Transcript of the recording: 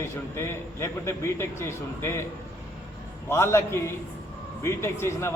చేసి ఉంటే, లేకుంటే బీటెక్ చేసి ఉంటే వాళ్ళకి బీటెక్ చేసిన.